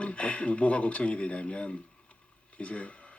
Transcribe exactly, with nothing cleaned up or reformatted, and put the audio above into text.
거- 뭐가 걱정이 되냐면 이제.